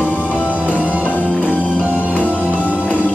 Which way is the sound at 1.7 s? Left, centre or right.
Right.